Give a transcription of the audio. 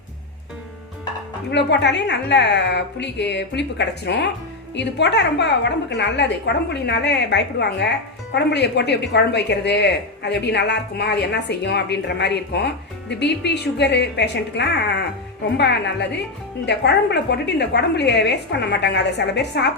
இவ்வளோ போட்டாலே நல்ல புளிப்பு கிடச்சிரும். இது போட்டால் ரொம்ப உடம்புக்கு நல்லது. குடம்புளினாலே பயப்படுவாங்க. குடம்புளியை போட்டு எப்படி குழம்பு வைக்கிறது, அது எப்படி நல்லா இருக்குமா, அது என்ன செய்யும் அப்படின்ற மாதிரி இருக்கும். இது பிபி சுகரு பேஷண்ட்டுக்கெலாம் ரொம்ப நல்லது. இந்த குழம்புல போட்டுட்டு இந்த குடம்புளியை வேஸ்ட் பண்ண மாட்டாங்க. அதை சில பேர்.